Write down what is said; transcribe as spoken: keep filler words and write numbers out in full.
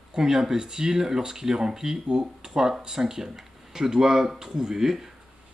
Combien pèse-t-il lorsqu'il est rempli au trois cinquièmes? Je dois trouver.